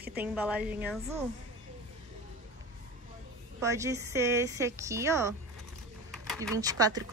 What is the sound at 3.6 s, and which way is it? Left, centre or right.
A woman's voice, centre.